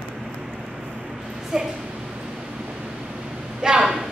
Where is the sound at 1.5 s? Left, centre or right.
Centre.